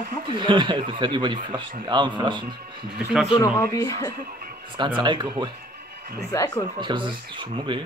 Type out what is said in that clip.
Was machen die da? Der fährt über die Flaschen, die armen Flaschen. Die klatschen noch. So ein Hobby. Das ganze Alkohol. Das ist Alkohol. Ich glaube, das ist Schmuggel.